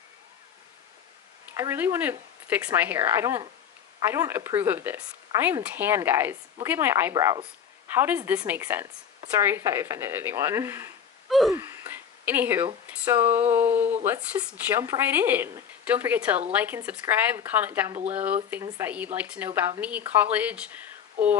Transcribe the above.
I really want to fix my hair. I don't approve of this. I am tan, guys. Look at my eyebrows. How does this make sense? Sorry if I offended anyone. Anywho, so let's just jump right in. Don't forget to like and subscribe, comment down below things that you'd like to know about me, college, or